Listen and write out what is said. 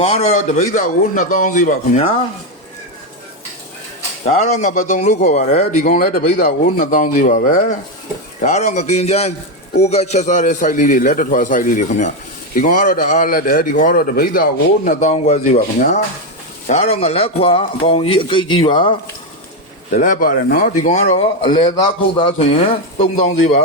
ကတော့တပိဿာကို2000ဈေးပါခင်ဗျာ။ဒါကတော့ငပတုံလို့ခေါ်ပါတယ်ဒီကောင်လည်းတပိဿာကို2000ဈေးပါပဲ။ဒါကတော့ငကင်ချိုင်းအိုကချက်စားတဲ့ site လေးတွေလက်တထွာ site လေးတွေခင်ဗျာ။ဒီကောင်ကတော့တအားလက်တယ်ဒီကောင်ကတော့တပိဿာကို2000ခွဲဈေးပါခင်ဗျာ။ဒါကတော့ငလက်ခွာအကောင်ကြီးအကိတ်ကြီးပါ။တလက်ပါတယ်နော်ဒီကောင်ကတော့အလဲသားခုတ်သားဆိုရင်3000ဈေးပါ။